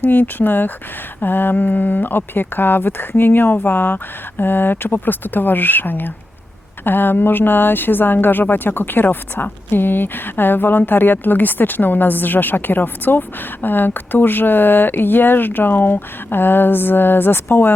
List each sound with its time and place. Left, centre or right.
0.0 s speech: left